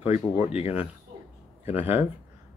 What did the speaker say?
People what you're gonna have.